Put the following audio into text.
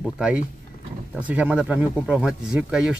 Botar aí. Então você já manda pra mim o comprovantezinho, que aí eu